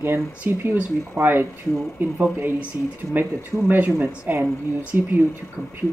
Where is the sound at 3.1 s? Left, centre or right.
Right.